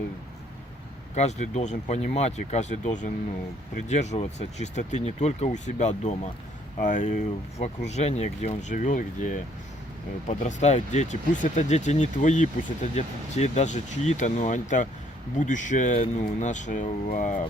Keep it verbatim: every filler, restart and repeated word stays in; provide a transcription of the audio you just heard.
Каждый должен понимать и каждый должен, ну, придерживаться чистоты не только у себя дома, а и в окружении, где он живет, где э, подрастают дети. Пусть это дети не твои, пусть это дети даже чьи-то, но это будущее, ну, нашего.